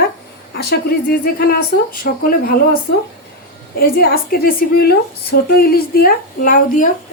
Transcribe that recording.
আশা করি যে যেখানে আছো সকলে ভালো আছো। এই যে আজকের রেসিপি হলো ছোট ইলিশ দিয়া লাউ দিয়া।